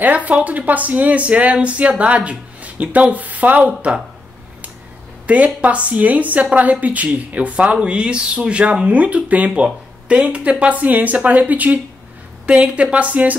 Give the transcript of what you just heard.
É falta de paciência, é ansiedade. Então, falta ter paciência para repetir. Eu falo isso já há muito tempo, ó. Tem que ter paciência para repetir. Tem que ter paciência.